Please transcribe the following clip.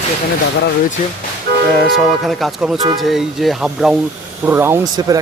এখানে দাদারা রয়েছে, সব এখানে কাজকর্ম চলছে। এই যে হাফ রাউন্ড, পুরো রাউন্ড শেপের।